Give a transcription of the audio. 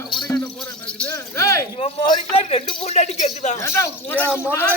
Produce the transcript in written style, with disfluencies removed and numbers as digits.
உனக்கு என்ன போற இருக்குது? டேய், இவன் மோரிக்கெல்லாம் ரெண்டு பொண்டாட்டி கேக்குதான். ஏன்டா உனக்கு.